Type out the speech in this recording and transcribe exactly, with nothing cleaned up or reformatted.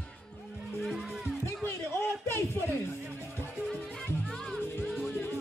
They waited all day for this.